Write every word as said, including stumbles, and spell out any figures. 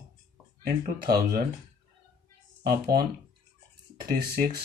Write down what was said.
into thousand upon three six.